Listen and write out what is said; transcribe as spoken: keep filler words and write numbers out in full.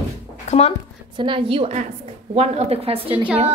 Come on. So now you ask one of the question here.